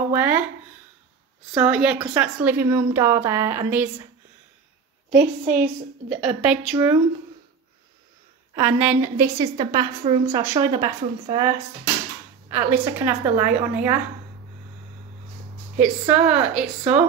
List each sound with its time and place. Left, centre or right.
0.1 s speech: centre
1.5 s a woman's voice: centre
5.2 s a woman's voice: right
6.0 s a woman's voice: centre
8.5 s a woman's voice: centre
15.8 s a woman's voice: centre